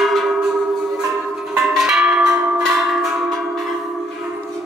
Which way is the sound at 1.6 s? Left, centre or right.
Centre.